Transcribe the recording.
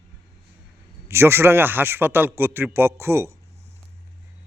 যশোডাঙ্গা হাসপাতাল কর্তৃপক্ষ।